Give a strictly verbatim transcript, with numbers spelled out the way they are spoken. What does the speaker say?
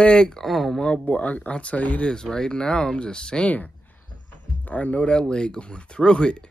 Leg, oh my boy, I, I'll tell you this right now. I'm just saying. I know that leg going through it.